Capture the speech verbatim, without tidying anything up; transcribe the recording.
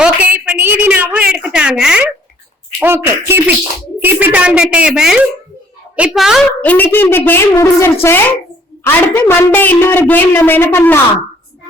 Okay, இப்ப நீதினாவும் எடுத்துட்டாங்க. Okay, keep it keep it on the table. இப்போ இன்னைக்கு இந்த கேம் முடிஞ்சிருச்சு. அடுத்து மண்டே இன்னொரு கேம் நம்ம என்ன பண்ணலாம்?